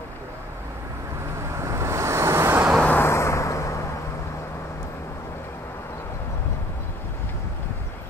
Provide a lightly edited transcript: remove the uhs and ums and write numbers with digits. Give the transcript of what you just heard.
(no speech)